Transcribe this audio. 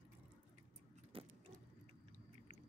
(no speech)